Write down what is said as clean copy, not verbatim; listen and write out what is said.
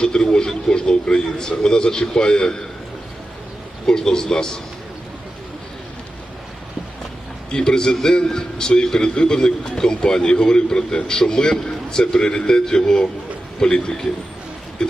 Тривожить кожного українця. Вона зачіпає кожного з нас. І президент у своїй передвиборній кампанії говорив про те, що мир – це пріоритет його політики. І